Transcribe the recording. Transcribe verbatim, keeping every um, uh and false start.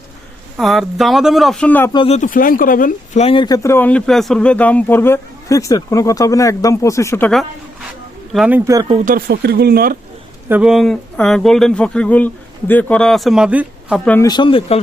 আর দামাদামের option না, আপনার যেহেতু ফ্লাইং করাবেন, ফ্লাইংয়ের ক্ষেত্রে অনলি প্রাইস পড়বে, দাম পড়বে ফিক্সড, কোনো কথা হবে না, একদম পঁচিশশো টাকা। রানিং পেয়ার কবুতর, ফকিরগুল নর এবং গোল্ডেন ফকিরগুল দিয়ে করা আছে মাদি। আপনার নিঃসন্দেহে। কাল।